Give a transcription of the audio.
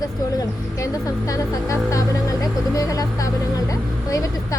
സ്റ്റോളുകൾ കേന്ദ്ര സംസ്ഥാന സർക്കാർ സ്ഥാപനങ്ങളുടെ, പൊതുമേഖലാ സ്ഥാപനങ്ങളുടെ, പ്രൈവറ്റ്.